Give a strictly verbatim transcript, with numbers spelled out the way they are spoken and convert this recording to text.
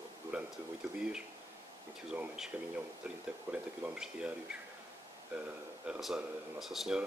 Durante oito dias, em que os homens caminham trinta, quarenta quilómetros diários a, a rezar a Nossa Senhora.